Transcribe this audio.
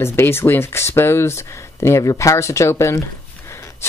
Is basically exposed. Then you have your power switch open.